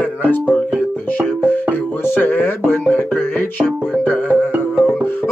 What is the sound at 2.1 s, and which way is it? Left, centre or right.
Music, left.